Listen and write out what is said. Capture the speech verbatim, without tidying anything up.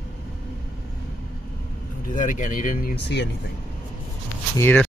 Don't do that again. You didn't even see anything. You need a